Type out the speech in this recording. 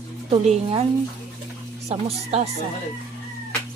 Tulingan sa mustasa.